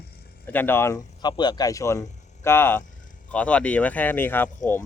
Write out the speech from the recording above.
อาจารย์ดอนข้าวเปลือกไก่ชน ก็ขอสวัสดีไว้แค่นี้ครับผม